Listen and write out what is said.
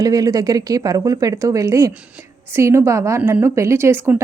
అలివేలు దగ్గరికి పరుగులు పెడుతూ వెళ్ళి, సీను బావ నన్ను పెళ్లి చేసుకుంటా.